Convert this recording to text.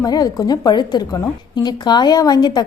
மாதிரி அது கொஞ்சம் பழுத்து இருக்கணும். நீங்கள் காயாக வாங்கி.